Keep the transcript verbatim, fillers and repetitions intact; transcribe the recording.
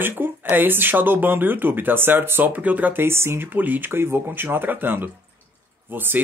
É esse shadowban do YouTube, tá certo? Só porque eu tratei sim de política e vou continuar tratando. Vocês